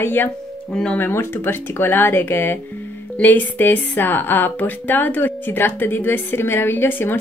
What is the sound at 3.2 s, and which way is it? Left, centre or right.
Speech, left.